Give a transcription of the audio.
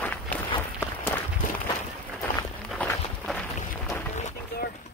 Things are.